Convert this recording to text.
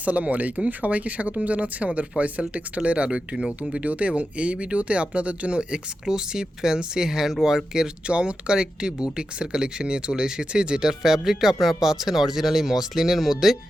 আসসালামু আলাইকুম, সবাইকে স্বাগতম জানাচ্ছি আমাদের ফয়সাল টেক্সটাইলের আরও একটি নতুন ভিডিওতে। এবং এই ভিডিওতে আপনাদের জন্য এক্সক্লুসিভ ফ্যান্সি হ্যান্ডওয়ার্কের চমৎকার একটি বুটিক্সের কালেকশন নিয়ে চলে এসেছি, যেটার ফ্যাব্রিকটা আপনারা পাচ্ছেন অরিজিনালি মসলিনের মধ্যে।